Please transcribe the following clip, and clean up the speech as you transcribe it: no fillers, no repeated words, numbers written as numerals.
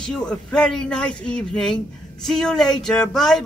You a very nice evening. See you later. Bye.